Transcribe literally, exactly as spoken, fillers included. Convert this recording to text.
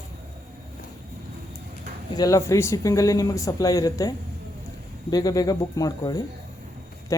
ಇದೆಲ್ಲ ಫ್ರೀ ಶಿಪ್ಪಿಂಗಲ್ಲಿ ನಿಮಗೆ ಸಪ್ಲೈ ಇರುತ್ತೆ. ಬೇಗ ಬೇಗ ಬುಕ್ ಮಾಡ್ಕೊಳ್ಳಿ.